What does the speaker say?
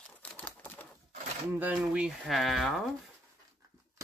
And then we have